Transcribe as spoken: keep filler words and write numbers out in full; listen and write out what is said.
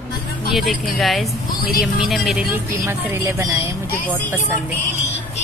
ये देखें गाइस, मेरी अम्मी ने मेरे लिए कीमा करेले बनाए हैं, मुझे बहुत पसंद है।